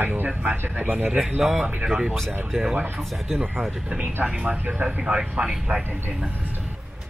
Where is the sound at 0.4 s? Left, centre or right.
Right.